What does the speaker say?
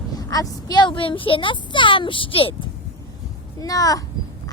A wspiąłbym się na sam szczyt. No,